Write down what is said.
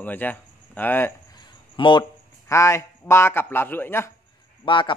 Mọi người xem. Đấy. 1, 2, 3 cặp lá rưỡi nhá. 3 cặp.